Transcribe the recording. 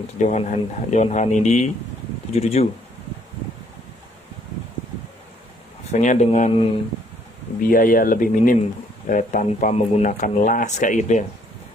Johan Hanidi 77. Maksudnya dengan biaya lebih minim, tanpa menggunakan las kayak gitu ya.